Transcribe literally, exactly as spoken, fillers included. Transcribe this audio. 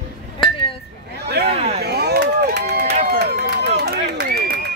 There it is. There we go. Finally.